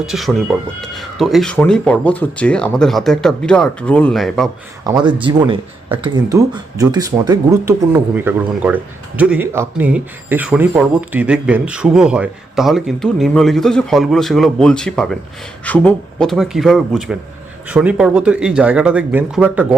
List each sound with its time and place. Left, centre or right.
0.0 s speech: centre
4.8 s speech: centre